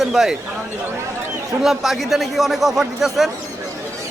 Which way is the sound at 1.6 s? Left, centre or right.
Centre.